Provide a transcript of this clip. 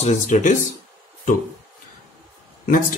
Oxidation state is 2. Next,